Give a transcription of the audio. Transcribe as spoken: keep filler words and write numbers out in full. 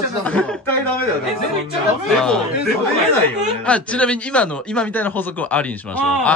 絶対ダメだよね。絶対ダメ食べれないよね。まあ、ちなみに今の、今みたいな法則をありにしましょう。